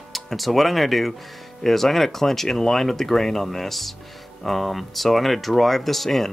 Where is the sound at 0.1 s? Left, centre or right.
Centre.